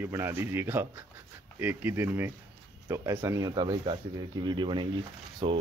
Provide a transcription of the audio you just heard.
बना दीजिएगा एक ही दिन में, तो ऐसा नहीं होता भाई काशी एक ही वीडियो बनेगी। सो।